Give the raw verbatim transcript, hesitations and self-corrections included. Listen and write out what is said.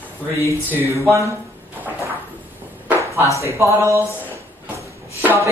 Three, two, one. Plastic bottles. Shopping.